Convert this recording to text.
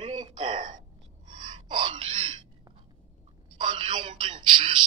Opa! Ali! Ali é um dentista.